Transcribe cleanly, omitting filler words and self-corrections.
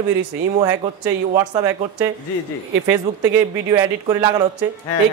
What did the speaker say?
বেরিয়েছে, imo hack হচ্ছে, WhatsApp hack হচ্ছে, জি জি, এই ফেসবুক থেকে ভিডিও এডিট করে লাগানো হচ্ছে। এই।